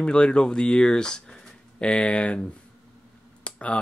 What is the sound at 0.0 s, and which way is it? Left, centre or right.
Speech, centre.